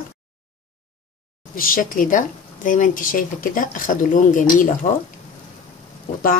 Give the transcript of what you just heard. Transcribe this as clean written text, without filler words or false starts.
بالشكل ده زي ما انت شايفه كده، اخدوا لون جميل اهو وطعم.